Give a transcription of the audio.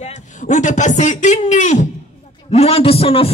Ou de passer une nuit loin de son enfant.